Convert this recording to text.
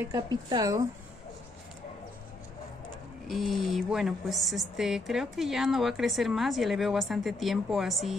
Decapitado. Y bueno, pues creo que ya no va a crecer más, ya le veo bastante tiempo así.